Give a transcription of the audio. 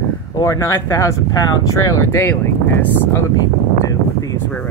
Or a 9,000 pound trailer daily, as other people do with these rear